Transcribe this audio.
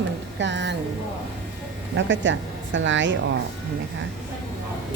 เหมือนกัน แล้วก็จะสไลด์ออกเห็นไหมคะ